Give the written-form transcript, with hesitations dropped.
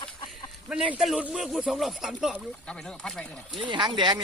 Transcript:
มันยังตะหลุดมือกูสองรอบสามรอบอยู่ จับไปเลยพัดไปเลย นี่หางแดง